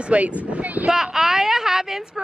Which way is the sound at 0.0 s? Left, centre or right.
Right.